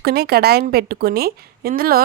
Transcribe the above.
కడాయిని పెట్టుకుని ఇందులో